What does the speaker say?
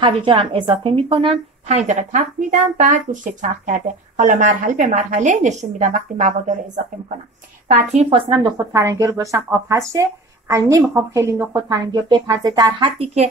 هویجا هم اضافه می‌کنم، 5 دقیقه تفت می‌دم، بعد گوشت چرخ کرده. حالا مرحله به مرحله نشون می‌دم وقتی مواد رو اضافه می‌کنم. بعد توی این فاصله هم نخود فرنگی رو گذاشتم آبپز شه. نمی‌خوام خیلی نخود فرنگی رو بپزه، در حدی که.